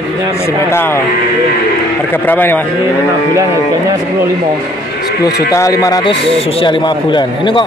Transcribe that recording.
Simetal. Harga berapa ini, Mas? Ini 5 bulan harganya 10,5. 10.500.000 usia 5 bulan. Ini kok